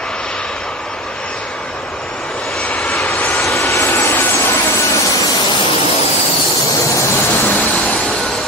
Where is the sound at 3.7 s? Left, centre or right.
Left.